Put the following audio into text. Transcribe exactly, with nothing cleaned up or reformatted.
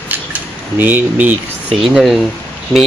นี้มีอีกสีหนึ่งมี